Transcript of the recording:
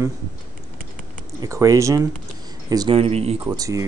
Equation is going to be equal to